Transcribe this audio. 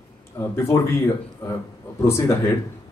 Before we proceed ahead,